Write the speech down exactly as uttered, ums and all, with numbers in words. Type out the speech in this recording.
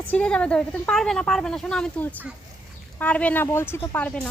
ছিঁড়ে যাবে দড়িটা, তুমি পারবে না, পারবে না, শোনো আমি তুলছি, পারবে না বলছি তো, পারবে না।